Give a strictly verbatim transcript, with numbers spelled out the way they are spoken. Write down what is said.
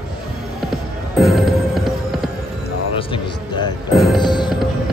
No, this thing is dead, guys.